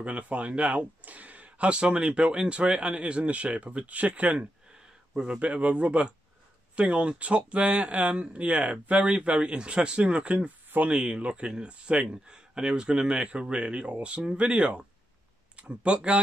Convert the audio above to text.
We're going to find out. Has so many built into it, and it is in the shape of a chicken with a bit of a rubber thing on top there. Yeah, very, very interesting looking, funny looking thing, and it was going to make a really awesome video. But guys,